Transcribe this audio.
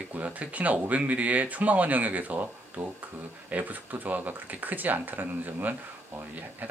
있고요. 특히나 500mm의 초망원 영역에서 또 그 AF 속도 저하가 그렇게 크지 않다는 점은 해당.